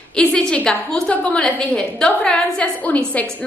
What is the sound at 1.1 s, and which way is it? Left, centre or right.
A woman's voice, centre.